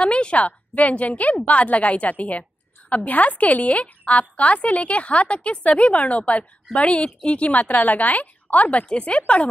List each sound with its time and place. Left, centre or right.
0.0 s a woman's voice: left